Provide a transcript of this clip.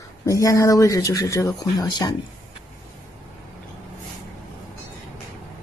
每天它的位置就是这个空调下面。